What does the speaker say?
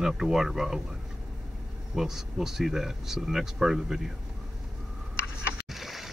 Up the water bottle, and we'll see that. So the next part of the video.